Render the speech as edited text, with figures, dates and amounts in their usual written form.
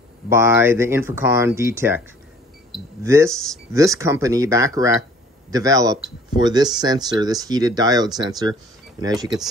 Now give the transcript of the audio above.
By the Infracon Detect. This company, Bacharach, developed for this sensor, this heated diode sensor. And as you can